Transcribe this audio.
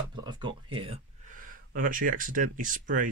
That I've got here, I've actually accidentally sprayed